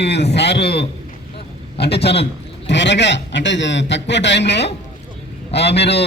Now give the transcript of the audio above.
Sir అంటే చాలా త్వరగా, అంటే తక్కువ టైంలో మీరు.